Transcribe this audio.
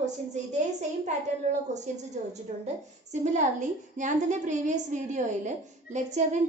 Questions ഇതേ same പാറ്റേണിലുള്ള questions ചോദിച്ചിട്ടുണ്ട്. Similarly ഞാൻ തന്നെ പ്രീവിയസ് വീഡിയോയിൽ ലെക്ചർ ഇൻ